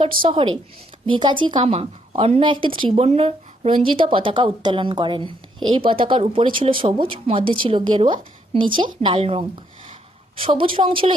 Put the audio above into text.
শহরে ভিকাজি কামা অন্য একটি ত্রিবর্ণ রঞ্জিত পতাকা উত্তোলন করেন। এই পতাকার উপরে ছিল সবুজ, মধ্যে ছিল গেরুয়া, নিচে লাল রং। সবুজ রং ছিল।